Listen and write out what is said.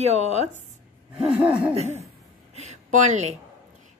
Dios. Ponle.